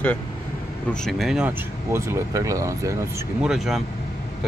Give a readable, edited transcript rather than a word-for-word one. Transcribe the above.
Ručni menjač, vozilo je pregledano s dijagnostičkim uređajem.